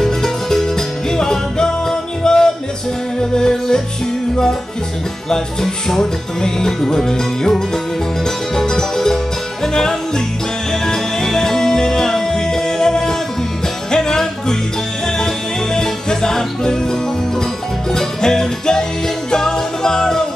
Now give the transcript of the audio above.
You are gone, you are missing, other lips you are kissing. Life's too short for me to worry over you. And I'm leaving, and I'm grieving, and I'm grieving, 'cause I'm blue. Here today and gone tomorrow.